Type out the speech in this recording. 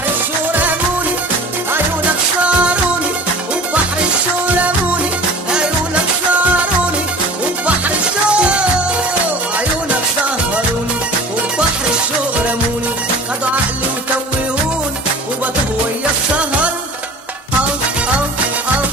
الشوق رموني عيونك صاروني، وبحر الشوق رموني عيونك صاروني، وبحر الشوق عيونك سهروني، وبحر الشوق رموني خدوا عقلي وتوهوني وبطه ويا السهر. آه آه آه.